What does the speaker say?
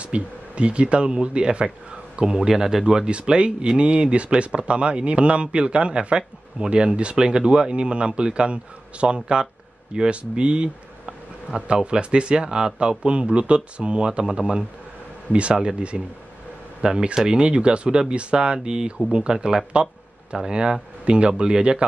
Digital multi effect. Kemudian ada dua display. Ini display pertama ini menampilkan efek. Kemudian display yang kedua ini menampilkan sound card, USB atau flash disk ya, ataupun Bluetooth, semua teman-teman bisa lihat di sini. Dan mixer ini juga sudah bisa dihubungkan ke laptop. Caranya tinggal beli aja.